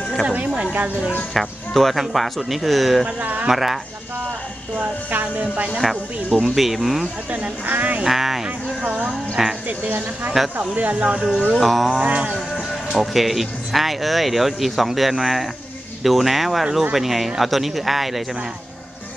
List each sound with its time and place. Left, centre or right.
1.3 s speech: centre
3.2 s speech: right
3.4 s speech: centre
4.7 s speech: right
5.8 s speech: centre
7.2 s speech: right
8.0 s speech: centre
8.8 s speech: centre
9.7 s speech: right
11.1 s speech: centre
12.0 s speech: right
12.5 s speech: centre